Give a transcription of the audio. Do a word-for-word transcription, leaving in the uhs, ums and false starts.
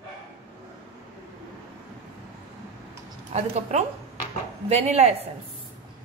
அதுக்கப்புறம் vanilla essence.